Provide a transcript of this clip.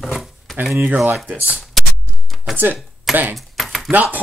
And then you go like this. That's it. Bang. Not